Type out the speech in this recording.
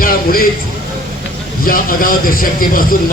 त्यामुळेच या अगाध शक्तीपासून.